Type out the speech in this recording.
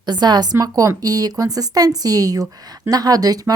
За смаком і консистенцією нагадують.